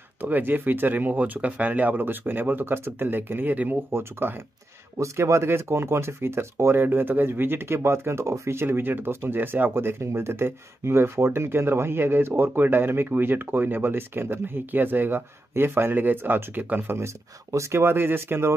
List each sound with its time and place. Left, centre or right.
0.2 s speech: right
4.9 s speech: right
17.0 s speech: right